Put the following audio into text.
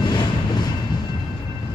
(no speech)